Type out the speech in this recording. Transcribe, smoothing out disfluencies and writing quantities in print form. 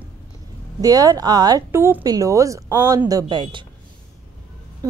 There are two pillows on the bed.